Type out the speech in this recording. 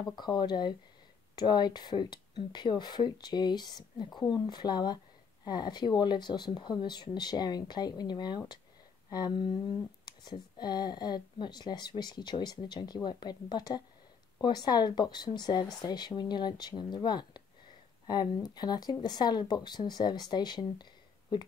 Avocado, dried fruit and pure fruit juice, the corn flour, a few olives or some hummus from the sharing plate when you're out. It's a much less risky choice than the chunky white bread and butter, or a salad box from the service station when you're lunching on the run. And I think the salad box from the service station would